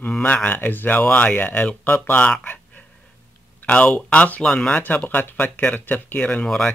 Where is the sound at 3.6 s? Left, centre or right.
Centre.